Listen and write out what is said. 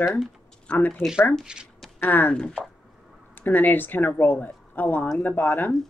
On the paper, and then I just kind of roll it along the bottom.